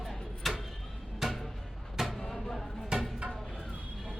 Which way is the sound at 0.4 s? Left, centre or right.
Centre.